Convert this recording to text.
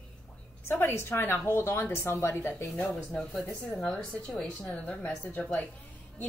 Somebody's trying to hold on to somebody that they know is no good. This is another situation, another message of like, you